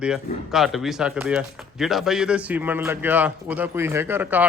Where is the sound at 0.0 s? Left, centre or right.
Centre.